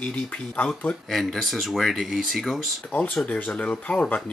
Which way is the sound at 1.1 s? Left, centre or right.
Centre.